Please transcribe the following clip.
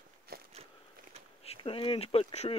Strange but true.